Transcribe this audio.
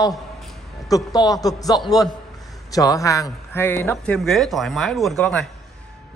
Cực to, cực rộng luôn. Chở hàng hay nắp thêm ghế thoải mái luôn các bác này.